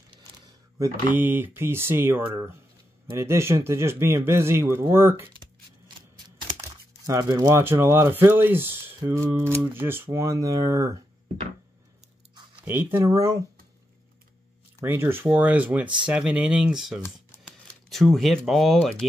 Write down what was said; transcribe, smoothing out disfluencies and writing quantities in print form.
with the PC order. In addition to just being busy with work, I've been watching a lot of Phillies who just won their 8th in a row. Ranger Suarez went 7 innings of 2-hit ball again.